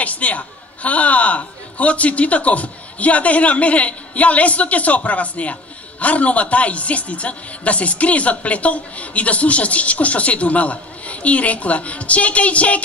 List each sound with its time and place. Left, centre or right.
0.0 s a man's voice: left